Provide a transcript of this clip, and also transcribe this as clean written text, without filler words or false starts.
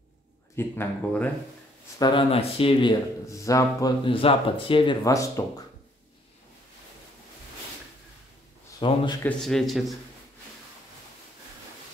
Вид на горы. Сторона север, запад, запад, север, восток. Солнышко светит.